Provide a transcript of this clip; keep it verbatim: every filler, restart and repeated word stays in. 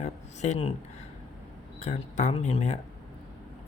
เส้น การปั๊มเห็นไหมฮะ